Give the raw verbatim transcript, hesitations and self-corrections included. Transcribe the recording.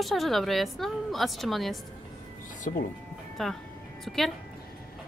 Myślę, że dobry jest. No, a z czym on jest? Z cebulą. Ta. Cukier?